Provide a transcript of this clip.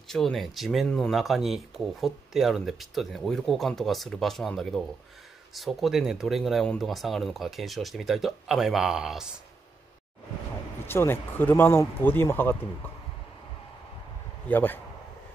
一応ね、地面の中にこう掘ってあるんで、ピットでね、オイル交換とかする場所なんだけど、そこでね、どれぐらい温度が下がるのか検証してみたいと思います。はい、一応ね、車のボディも測ってみるか。やばい。